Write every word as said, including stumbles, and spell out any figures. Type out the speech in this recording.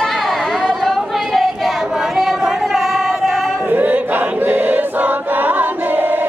लौ मैले क्या भने।